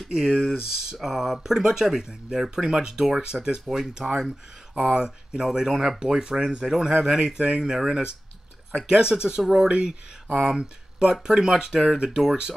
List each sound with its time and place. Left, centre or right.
0.1 s speech: centre